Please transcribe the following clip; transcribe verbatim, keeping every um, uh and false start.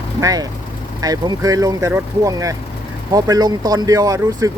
ไม่ ไอผมเคยลงแต่รถพ่วงไง พอไปลงตอนเดียวอะรู้สึก